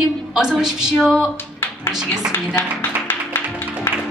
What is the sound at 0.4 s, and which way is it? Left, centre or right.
Speech, centre.